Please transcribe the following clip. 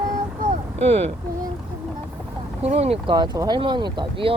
응. 그냥 끝났어. 그러니까 저 할머니가 위험.